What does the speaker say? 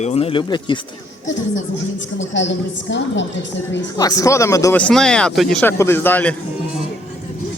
І вони люблять їсти. Катерина Бужинська, Михайло Грицькан в рамках всеукраїнського Так, сходами до весни, а тоді ще кудись далі.